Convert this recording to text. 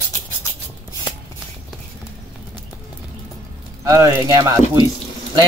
Ơi anh em ạ, thui lên.